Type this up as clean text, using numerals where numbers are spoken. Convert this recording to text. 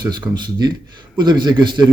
Söz konusu değil. Bu da bize gösteriyor.